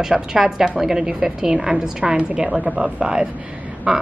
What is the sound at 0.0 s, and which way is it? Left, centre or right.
A woman's voice, centre.